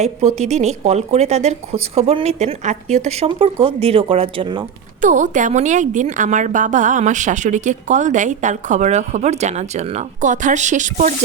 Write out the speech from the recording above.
তাই প্রতিদিনই কল করে তাদের খোঁজখবর নিতেন আত্মীয়তা সম্পর্ক দৃঢ় করার জন্য। তো তেমনই একদিন আমার বাবা আমার শাশুড়িকে কল দেয় তার খবরাখবর জানার জন্য। কথার শেষ পর্যায়ে।